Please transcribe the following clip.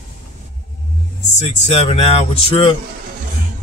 6-7 hour trip.